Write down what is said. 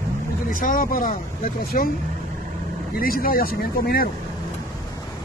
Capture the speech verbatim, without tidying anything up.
Utilizada para la extracción ilícita de yacimientos mineros.